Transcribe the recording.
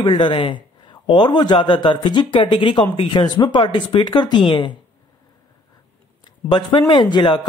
Builder हैं और वो ज़्यादातर physique category competitions में पार्टिसिपेट करती हैं। बचपन में एंजेला